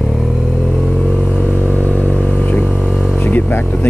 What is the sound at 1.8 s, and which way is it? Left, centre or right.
Vehicle, left.